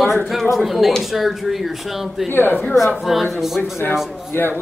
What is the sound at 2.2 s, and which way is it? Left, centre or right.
Speech, left.